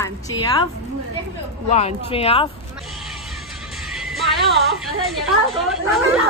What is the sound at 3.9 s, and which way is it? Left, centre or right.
Music, centre.